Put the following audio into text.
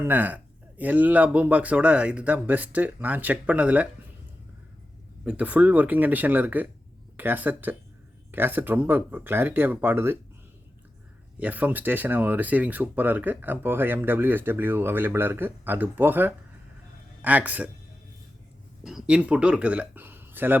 எல்லா பூம் பாக்ஸோட இதுதான் பெஸ்ட்டு நான் செக் பண்ணதில். With full working கண்டிஷனில் இருக்குது. கேசட் ரொம்ப கிளாரிட்டியாக பாடுது. எஃப்எம் ஸ்டேஷனை ரிசீவிங் சூப்பராக இருக்குது. அது போக எம்டபிள்யூ எஸ்டபிள்யூ அவைலபிளாக இருக்குது. அது போக ஆக்ஸ் இன்புட்டும் இருக்குது இதில். சில.